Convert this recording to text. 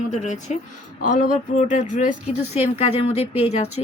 মধ্যে রয়েছে। All over পুরোটা ড্রেস কিন্তু সেম কাজের মধ্যে পেয়ে যাচ্ছ।